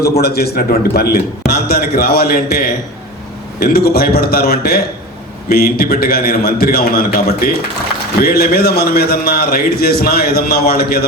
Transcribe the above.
కూడా చేసినటువంటి పని లేదు. ప్రాంతానికి రావాలి అంటే ఎందుకు భయపడతారు అంటే, మీ ఇంటి బిడ్డగా నేను మంత్రిగా ఉన్నాను కాబట్టి, వీళ్ళ మీద మనం ఏదన్నా రైడ్ చేసినా, ఏదన్నా వాళ్ళకి ఏదన్నా.